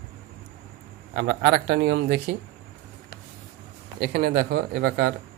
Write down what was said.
আমরা আর একটা নিয়ম দেখি। এখানে দেখো এবারকার।